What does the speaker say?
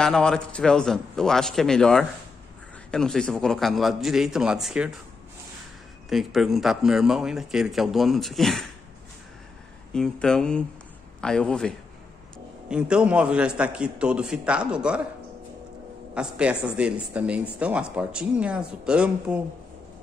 Na hora que estiver usando. Eu acho que é melhor. Eu não sei se eu vou colocar no lado direito, no lado esquerdo. Tenho que perguntar pro meu irmão ainda, que ele que é o dono disso aqui. Então, aí eu vou ver. Então o móvel já está aqui todo fitado agora. As peças deles também estão, as portinhas, o tampo.